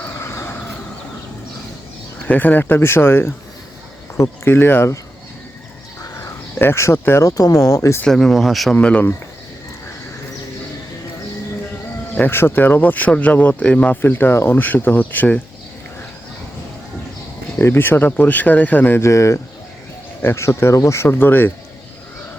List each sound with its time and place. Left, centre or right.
0.1 s a sound: left
2.2 s speech: left
4.4 s speech: left
6.1 s cricket: left
7.0 s speech: left
7.3 s speech: left
8.0 s speech: centre
8.7 s speech: centre
12.1 s speech: left
17.6 s speech: left
19.0 s speech: left
21.1 s speech: left